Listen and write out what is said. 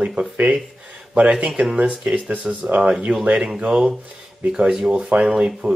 Leap of faith. But I think in this case, this is you letting go, because you will finally